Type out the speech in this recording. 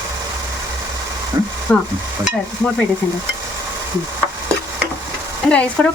సరే, మూత పెట్టేసండి. రైస్ కూడా.